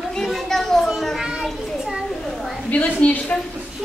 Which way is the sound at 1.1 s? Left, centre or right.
Centre.